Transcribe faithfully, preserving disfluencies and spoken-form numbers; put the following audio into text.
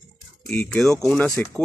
Y quedó con una secuela.